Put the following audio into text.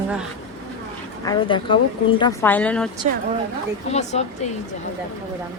আরো দেখাবো কোনটা ফাইনাল হচ্ছে, এখন দেখি। আমার সবটাই দেখাবো।